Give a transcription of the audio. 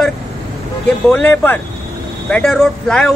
के बोलने पर पेडर रोड फ्लाई।